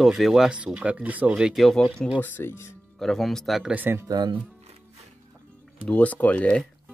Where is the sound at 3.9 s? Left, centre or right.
Right.